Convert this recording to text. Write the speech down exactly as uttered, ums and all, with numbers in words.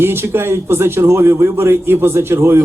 Її чекають позачергові вибори і позачергові.